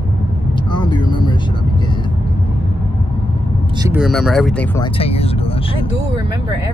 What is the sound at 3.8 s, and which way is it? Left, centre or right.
Speech, centre.